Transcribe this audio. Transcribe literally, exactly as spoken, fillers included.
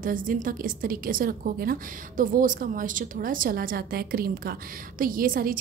दस दिन तक इस तरीके से रखोगे ना तो वो उसका मॉइस्चर थोड़ा चला जाता है क्रीम का। तो ये सारी।